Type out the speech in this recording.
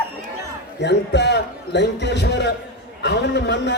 ಎಂತ ಲಂಕೇಶ್ವರ ಅವನ ಮನ್ನ.